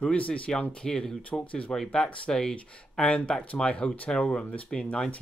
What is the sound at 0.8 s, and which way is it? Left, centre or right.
Speech, centre.